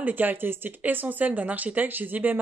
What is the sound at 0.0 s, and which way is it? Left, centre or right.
Speech, right.